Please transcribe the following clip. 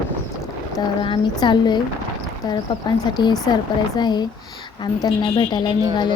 तर आम्ही चाललो आहे. तर पप्पांसाठी हे सरप्राईज आहे. आम्ही त्यांना भेटायला निघालो.